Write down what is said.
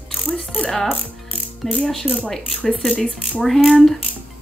Twist it up. Maybe I should have like twisted these beforehand.